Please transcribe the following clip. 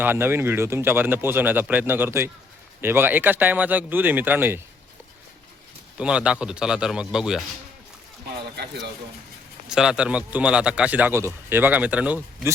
हा नवीन व्हिडिओ तुमच्यापर्यंत पोहोचवण्याचा प्रयत्न करतोय. हे बघा, एकाच टायमाचं दूध आहे मित्रांनो हे. तुम्हाला दाखवतो, चला तर मग बघूया. चला तर मग तुम्हाला आता काशी दाखवतो. हे बघा मित्रांनो.